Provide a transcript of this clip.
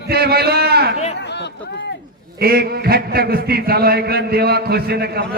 ते बैला एक खट्ट कुस्ती चालू आहे. कारण देवा खोशेनं कब्जा.